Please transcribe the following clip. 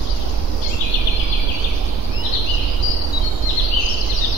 (no speech)